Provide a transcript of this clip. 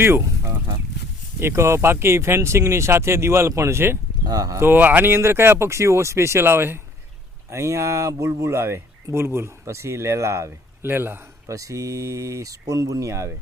View. હા હા એક પાકી ફેન્સિંગની સાથે દિવાલ પણ છે. હા હા તો આની અંદર કયા પક્ષીઓ સ્પેશિયલ આવે છે? અહીંયા બુલબુલ આવે. બુલબુલ. પછી લેલા આવે. લેલા. પછી સ્પૂનબુનિયા આવે.